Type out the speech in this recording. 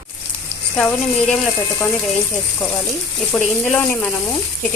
స్టవ్ని మీడియంలో పెట్టుకొని వేయించేసుకోవాలి. ఇప్పుడు ఇందులోనే మనము.